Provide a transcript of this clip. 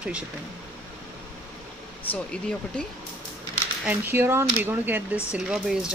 Free shipping. So ఇది ఒకటి. And here on we gonna get this silver based.